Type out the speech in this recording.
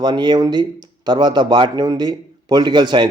1A ఉంది, తర్వాత botany ఉంది, పొలిటికల్ సైన్స్.